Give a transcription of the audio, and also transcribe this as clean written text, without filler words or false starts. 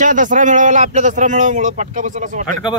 दसरा मेळाव्याला आपल्या दसरा मेळाव्यामुळे फटका बसेल असं वाटतं. फटका.